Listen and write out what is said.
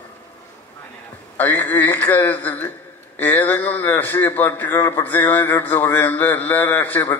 ഈ കാര്യത്തിൽ ഏതെങ്കിലും രാഷ്ട്രീയ പാർട്ടികൾ പ്രത്യേകമായിട്ട് എടുത്ത് പറയാനില്ല. എല്ലാ രാഷ്ട്രീയ.